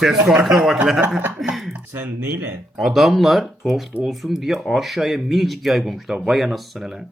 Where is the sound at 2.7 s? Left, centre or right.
Centre.